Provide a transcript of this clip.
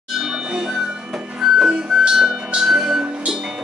Ich bin.